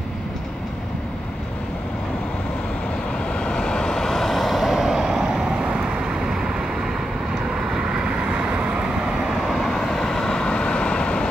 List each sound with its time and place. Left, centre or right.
3.3 s vehicle: left; by 6.4 s centre
8.2 s vehicle: right
9.3 s vehicle: centre
9.7 s vehicle: centre
10.5 s vehicle: left